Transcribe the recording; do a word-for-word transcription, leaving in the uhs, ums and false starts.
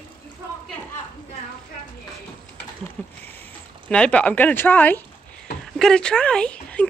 You can't get up now, can you? No, but I'm gonna try. I'm gonna try.